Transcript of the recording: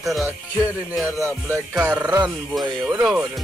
Terakhir ini ada blackcurrant boy. Waduh.